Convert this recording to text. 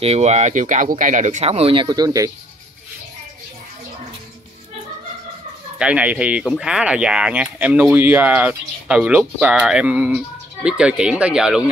Chiều cao của cây là được 60 nha cô chú anh chị. Cây này thì cũng khá là già nha. Em nuôi từ lúc em biết chơi kiểng tới giờ luôn.